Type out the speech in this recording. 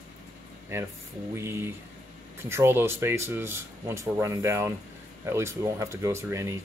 And if we control those spaces once we're running down, at least we won't have to go through any